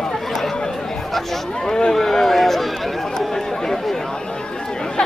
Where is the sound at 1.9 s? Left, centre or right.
Centre.